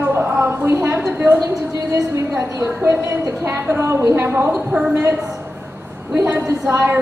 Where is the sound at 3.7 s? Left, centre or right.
Right.